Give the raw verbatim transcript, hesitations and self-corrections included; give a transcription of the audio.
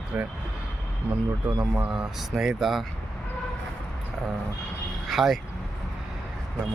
ಬಂದ್ಬಿಟ್ಟು ನಮ್ಮ ಸ್ನೇಹಿತ, ಹಾಯ್. ನಮ್ಮ.